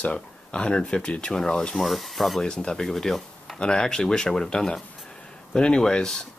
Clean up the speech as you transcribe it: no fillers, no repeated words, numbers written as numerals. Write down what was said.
So $150 to $200 more probably isn't that big of a deal. And I actually wish I would have done that. But anyways,